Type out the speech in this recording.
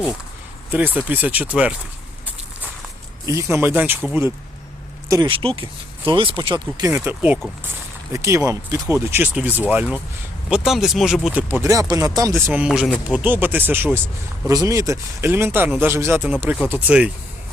354, і їх на майданчику буде три штуки, то ви спочатку кинете оком, який вам підходить чисто візуально, бо там десь може бути подряпина, там десь вам може не подобатися щось. Розумієте? Елементарно, навіть взяти, наприклад, оцей.